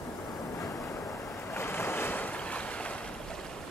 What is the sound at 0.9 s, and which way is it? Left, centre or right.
Waves, left.